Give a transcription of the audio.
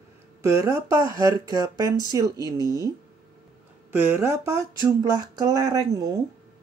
Berapa harga pensil ini? Berapa jumlah kelerengmu?